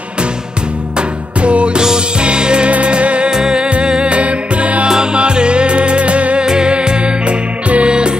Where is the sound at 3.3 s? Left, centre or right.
Right.